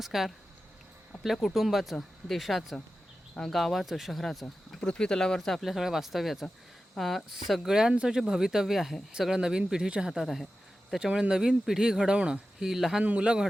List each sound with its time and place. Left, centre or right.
0.0 s speech: centre
4.8 s speech: centre
5.4 s speech: centre
10.2 s speech: centre
11.0 s speech: centre
13.0 s a man's voice: right